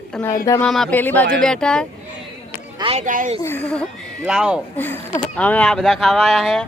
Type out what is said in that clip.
અને અડધા મામા પેલી બાજુ બેઠા. હાય ગાઈસ, લાવો, અમે આ બધા ખાવા આયા હે.